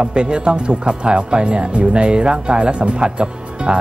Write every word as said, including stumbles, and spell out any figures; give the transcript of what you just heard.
ำเป็นที่จะต้องถูกขับถ่ายออกไปเนี่ยอยู่ในร่างกายและสัมผัสกับ